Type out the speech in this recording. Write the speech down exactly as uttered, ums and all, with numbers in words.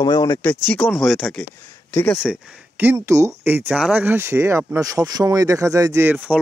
সময় অনেকটা চিকন হয়ে থাকে, ঠিক আছে। কিন্তু এই জারা ঘাসে আপনার সব সময় দেখা যায় যে এর ফল।